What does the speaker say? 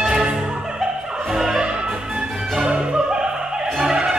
(no speech)